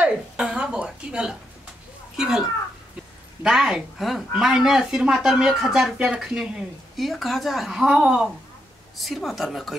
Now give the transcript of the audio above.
हाँ बौआ की भेला की भेला दाई? हाँ मायने सिरमा तर में 1000 रुपया रखने हैं। 1000? हाँ। सिरमा तर में।